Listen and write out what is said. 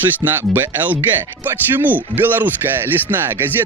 На БЛГ. Почему белорусская лесная газета